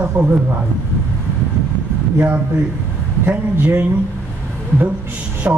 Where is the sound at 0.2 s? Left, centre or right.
Right.